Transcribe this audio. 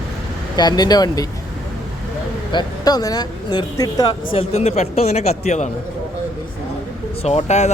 കറണ്ടിന്റെ വണ്ടി പെട്ടെന്ന് നിർത്തിയിട്ട സ്ഥലത്ത് നിന്ന് പെട്ടെന്ന് തന്നെ കത്തിയതാണ്. ഷോർട്ടായത്.